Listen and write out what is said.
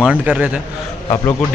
Demand कर रहे थे आप लोग को।